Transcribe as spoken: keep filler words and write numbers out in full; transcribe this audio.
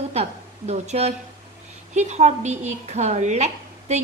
Tập đồ chơi. His hobby is collecting.